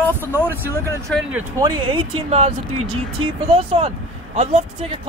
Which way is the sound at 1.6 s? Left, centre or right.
Centre.